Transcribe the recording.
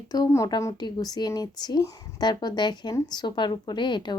তো মোটামুটি গুছিয়ে নিচ্ছি। তারপর দেখেন সোফার উপরে এটা।